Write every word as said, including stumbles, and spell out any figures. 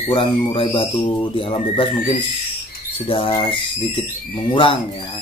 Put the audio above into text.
Ukuran murai batu di alam bebas mungkin sudah sedikit mengurang ya.